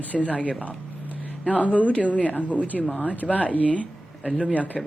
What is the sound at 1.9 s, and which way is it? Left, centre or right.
Speech, left.